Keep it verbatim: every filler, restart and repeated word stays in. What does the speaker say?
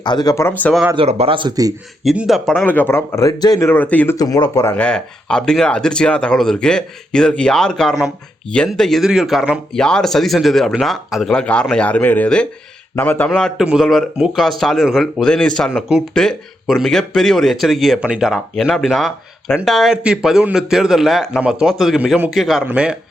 அதுக்கப்புறம் சிவகார்த்தியோட பராசக்தி, இந்த படங்களுக்கு அப்புறம் ரெட் ஜெயண்ட் நிறுவனத்தை இழுத்து மூட போகிறாங்க அப்படிங்கிற அதிர்ச்சியான தகவல் இருக்குது. இதற்கு யார் காரணம், எந்த எதிரிகள் காரணம், யார் சதி செஞ்சது அப்படின்னா அதுக்கெல்லாம் காரணம் யாருமே கிடையாது. நம்ம தமிழ்நாட்டு முதல்வர் மு க ஸ்டாலின் அவர்கள் உதயநிதி ஸ்டாலினை கூப்பிட்டு ஒரு மிகப்பெரிய ஒரு எச்சரிக்கையை பண்ணிட்டாராம். என்ன அப்படின்னா, ரெண்டாயிரத்தி பதினொன்று தேர்தலில் நம்ம தோத்ததுக்கு மிக முக்கிய காரணமே